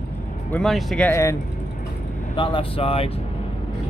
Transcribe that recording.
We managed to get in that left side.